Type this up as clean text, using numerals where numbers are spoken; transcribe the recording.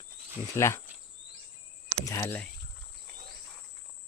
दिसला झालाय.